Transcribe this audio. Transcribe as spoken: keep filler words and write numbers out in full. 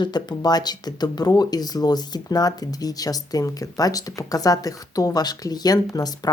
Можете побачити добро і зло, з'єднати дві частинки. Бачите, показати, хто ваш клієнт насправді.